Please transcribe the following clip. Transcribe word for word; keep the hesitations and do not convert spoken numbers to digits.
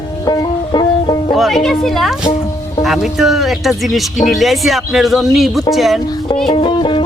কই গেছিলা? আমি তো একটা জিনিস কিনে লিয়েছি আপনার জন্যই, বুঝছেন? কি?